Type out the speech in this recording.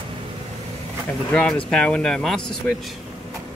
Have the driver's power window master switch.